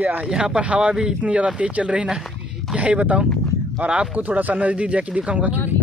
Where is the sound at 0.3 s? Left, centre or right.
Right.